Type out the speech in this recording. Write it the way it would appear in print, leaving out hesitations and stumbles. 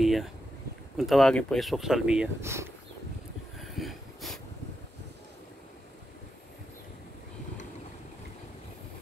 Kung tawagin po ay Souk Salmiya.